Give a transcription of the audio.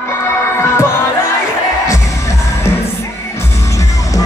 But I hate that it seems you.